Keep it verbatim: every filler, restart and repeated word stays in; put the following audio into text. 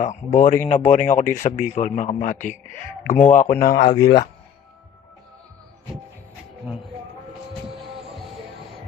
Boring na boring ako dito sa Bicol, mga kamatik. Gumawa ako ng agila. Hmm.